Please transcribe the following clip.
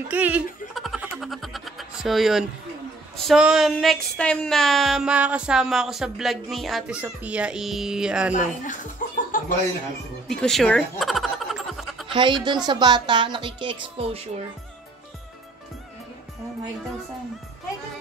Okay. So, yun. So, next time na makakasama ako sa vlog ni Ate Sophia, ano, Kumain na ako. Di ko sure. Hi dun sa bata, nakiki-exposure. Oh, hi daw, Sam. Hi.